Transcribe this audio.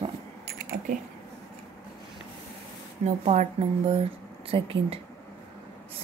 Okay. Now part number second.